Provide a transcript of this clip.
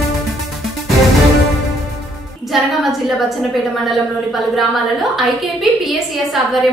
జనగామ జిల్లా బచ్చన్నపేట మండలంలోని పలు గ్రామాలలో ఐకేపీ పిఎస్సిఎస్ ఆధ్వర్యంలో.